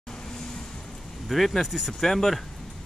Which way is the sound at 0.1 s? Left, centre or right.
Centre.